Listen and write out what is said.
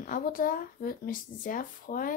Abo da, würde mich sehr freuen.